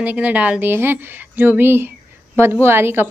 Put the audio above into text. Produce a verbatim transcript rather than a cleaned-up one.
के लिए डाल दिए हैं, जो भी बदबू आ रही कपड़े।